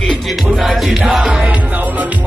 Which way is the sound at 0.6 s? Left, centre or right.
Centre.